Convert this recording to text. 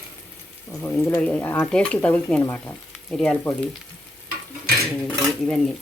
ఓహో, ఇందులో ఆ టేస్ట్లు తగులుతున్నాయి అన్నమాట. మిరియాల పొడి ఇవన్నీ.